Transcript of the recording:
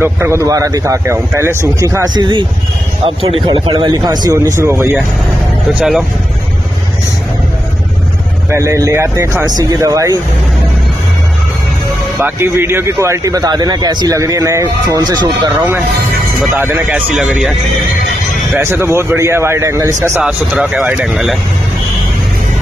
Doctor को दोबारा दिखा के आऊँ। पहले सूखी खांसी थी, अब थोड़ी खड़खड़ वाली खांसी होनी शुरू हो गई है। तो चलो पहले ले आते हैं खांसी की दवाई। बाकी वीडियो की क्वालिटी बता देना कैसी लग रही है, नए फ़ोन से शूट कर रहा हूँ मैं, तो बता देना कैसी लग रही है। वैसे तो बहुत बढ़िया है, वाइड एंगल इसका साफ सुथरा का वाइड एंगल है।